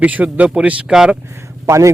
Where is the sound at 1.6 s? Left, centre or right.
Right.